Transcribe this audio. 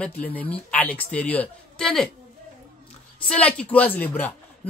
Mettre l'ennemi à l'extérieur. Tenez, ceux-là qui croisent les bras.